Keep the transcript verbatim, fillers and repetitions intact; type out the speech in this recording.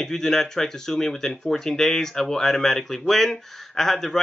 If you do not try to sue me within fourteen days, I will automatically win. I have the right.